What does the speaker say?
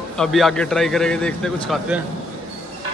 अभी आगे ट्राई करेंगे, देखते हैं कुछ खाते हैं।